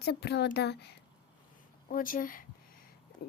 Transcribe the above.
Це правда. Отже,